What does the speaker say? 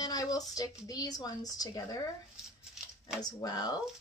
And I will stick these ones together as well.